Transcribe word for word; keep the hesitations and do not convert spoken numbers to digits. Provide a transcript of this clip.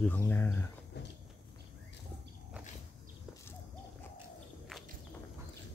อยู่ข้างหน้า